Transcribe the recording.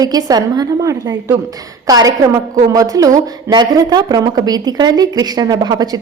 ಸನ್ಮಾನ ಮಾಡಲಾಯಿತು. ಕಾರ್ಯಕ್ರಮಕ್ಕೂ ಮೊದಲು ನಗರದ ಪ್ರಮುಖ ಬೀದಿಗಳಲ್ಲಿ ಕೃಷ್ಣನ ಭಾವಚಿತ್ರ.